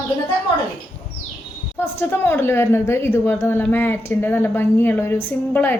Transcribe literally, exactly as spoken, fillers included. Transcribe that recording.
നമുക്ക് ഇന്നത്തെ മോഡലിലേക്ക്. ഫസ്റ്റത്തെ മോഡൽ വരുന്നത് ഇതുപോലത്തെ നല്ല മാറ്റിന്റെ നല്ല ഭംഗിയുള്ള ഒരു സിമ്പിളായിട്ട്.